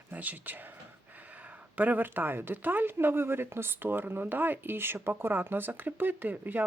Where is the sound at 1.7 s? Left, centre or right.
Right.